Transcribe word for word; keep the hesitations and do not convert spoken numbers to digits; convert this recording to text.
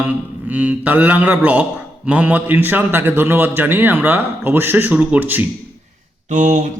Taldangra block, Mohammad ইনসান, তাকে ধন্যবাদ জানিয়ে আমরা অবশ্যই শুরু করছি। তো।